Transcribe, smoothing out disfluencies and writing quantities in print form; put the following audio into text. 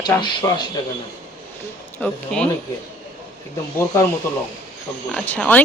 480 টাকা না। ওকে। অনেক একদম বোরকার মতো লং সবগুলো। আচ্ছা, অনেক।